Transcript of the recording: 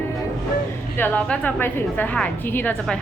เดี๋ยวเราก็จะไปถึงสถานที่ที่เราจะไป